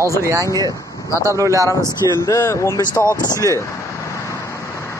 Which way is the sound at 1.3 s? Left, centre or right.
Right.